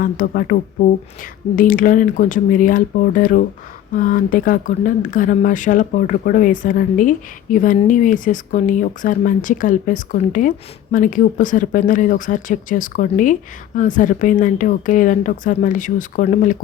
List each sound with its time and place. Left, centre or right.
0.0 s speech: left